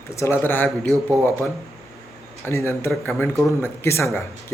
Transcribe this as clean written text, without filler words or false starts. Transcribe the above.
तर चला तर हा व्हिडिओ पाहू आपण आणि नंतर कमेंट करून नक्की सांगा की.